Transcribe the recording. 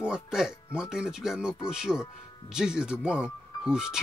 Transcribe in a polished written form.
For a fact, one thing that you got to know for sure, Jesus is the one who's